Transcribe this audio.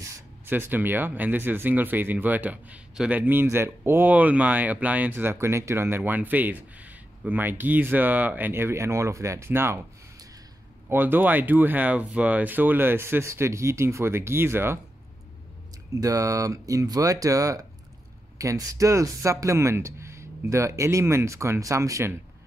system here, and this is a single phase inverter. So that means that all my appliances are connected on that one phase, with my geyser and all of that. Now, although I do have solar assisted heating for the geyser, the inverter can still supplement the elements consumption.